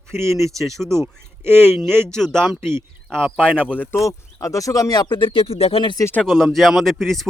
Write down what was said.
ফিরিয়ে নিচ্ছে, শুধু এই ন্যায্য দামটি পায় না বলে। তো দর্শক, আমি আপনাদেরকে একটু দেখানোর চেষ্টা করলাম যে আমাদের পিরোজপুর।